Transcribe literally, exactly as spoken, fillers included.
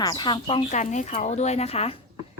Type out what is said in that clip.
หาทางป้องกันให้เขาด้วยนะคะ